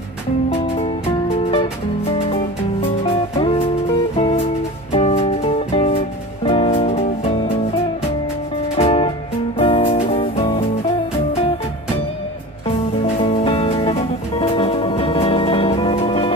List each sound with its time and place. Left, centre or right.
0.5 s music: left
8.7 s music: left
13.0 s music: left